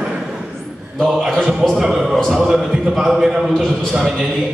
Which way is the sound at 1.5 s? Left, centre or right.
Centre.